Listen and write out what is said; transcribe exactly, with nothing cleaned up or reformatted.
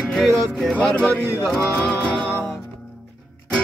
Quieras, qué barbaridad.